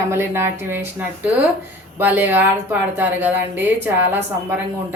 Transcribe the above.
నెమలి నాట్యం వేసినట్టు భలే ఆడి పాడతారు కదండి. చాలా సంబరంగా ఉంటుంది.